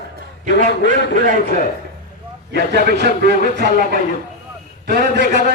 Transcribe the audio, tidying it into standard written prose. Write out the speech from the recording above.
किंवा गोल फिरायचं, याच्यापेक्षा दोघं चालला पाहिजे तरच एखादा.